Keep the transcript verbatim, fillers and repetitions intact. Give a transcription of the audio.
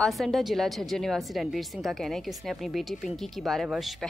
आसंडा जिला झज्जर निवासी रणबीर सिंह का कहना है कि उसने अपनी बेटी पिंकी की बारह वर्ष पहले।